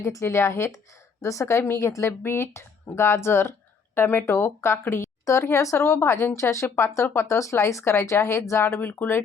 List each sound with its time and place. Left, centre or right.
0.0 s speech: left
1.2 s speech: left
8.8 s speech: left